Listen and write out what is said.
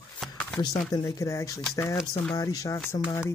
For something they could have actually stabbed somebody, shot somebody.